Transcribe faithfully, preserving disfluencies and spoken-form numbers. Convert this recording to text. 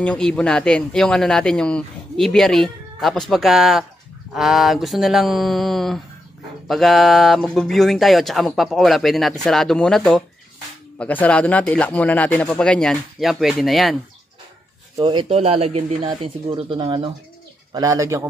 Yung ibon natin, yung ano natin, yung aviary. Tapos pagka uh, gusto nilang pag uh, magbo-viewing tayo at saka magpapakawala, pwede natin sarado muna to. Pagka sarado natin, i-lock muna natin na papaganyan. Yan, pwede na yan. So ito, lalagyan din natin siguro to ng ano. Palalagyan ko.